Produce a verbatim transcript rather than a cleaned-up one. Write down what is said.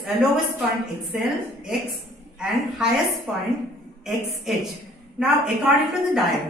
Uh, lowest point X L, X and highest point X H. Now according to the diagram,